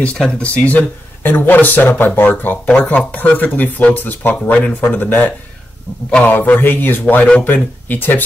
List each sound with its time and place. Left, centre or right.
0.3 s speech: centre